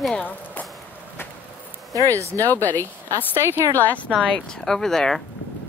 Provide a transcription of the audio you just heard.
Now, there is nobody. I stayed here last night over there.